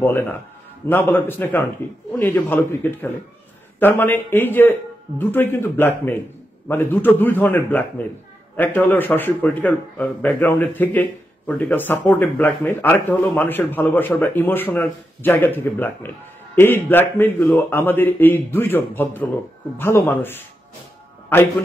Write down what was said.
বলে না, না বলার পিছনে কারণ কি? উনি এই যে ভালো ক্রিকেট খেলে। তার মানে এই যে দুটোই কিন্তু ব্ল্যাকমেইল, মানে দুটো দুই ধরনের ব্ল্যাকমেইল। একটা হলো সরাসরি পলিটিক্যাল ব্যাকগ্রাউন্ডের থেকে পলিটিক্যাল সাপোর্টে ব্ল্যাকমেইল, আরেকটা হলো মানুষের ভালোবাসার বা ইমোশনাল জায়গা থেকে ব্ল্যাকমেইল। এই ব্ল্যাকমেইল গুলো আমাদের এই দুইজন ভদ্রলোক, খুব ভালো মানুষ, আইকনিক।